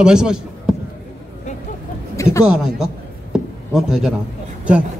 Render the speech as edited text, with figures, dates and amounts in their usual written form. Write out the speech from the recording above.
말씀하시죠. 니거 하나인가? 넌 되잖아. 자.